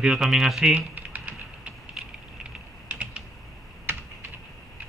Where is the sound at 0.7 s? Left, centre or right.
Right.